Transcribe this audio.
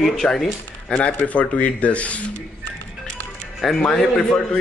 Eat Chinese and I prefer to eat this. And Mahe prefer to